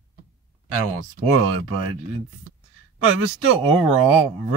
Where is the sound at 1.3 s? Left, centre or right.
Right.